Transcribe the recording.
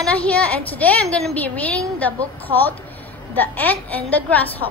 Anna here, and today I'm going to be reading the book called The Ant and the Grasshopper.